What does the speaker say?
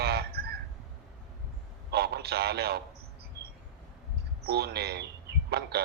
ออกพรรษาแล้ว ปู่นี่มันก็